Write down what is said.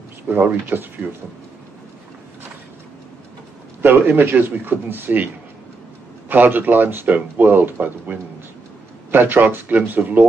But I'll read just a few of them. There were images we couldn't see. Powdered limestone whirled by the wind. Petrarch's glimpse of